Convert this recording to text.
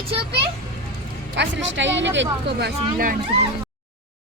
చూపి. అసలు స్టైల్గా ఎత్తుకో బాస్ ఇలాంటిది.